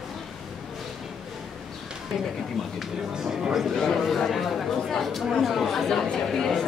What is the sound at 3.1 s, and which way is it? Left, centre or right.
Speech, centre.